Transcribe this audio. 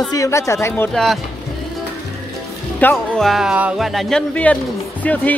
Cũng đã trở thành một cậu gọi là nhân viên siêu thị.